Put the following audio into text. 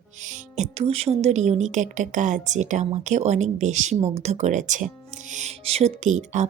এত সুন্দর ইউনিক একটা কাজ যেটা আমাকে অনেক বেশি মুগ্ধ করেছে। সত্যি।